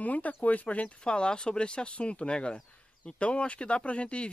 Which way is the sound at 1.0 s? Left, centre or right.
Left.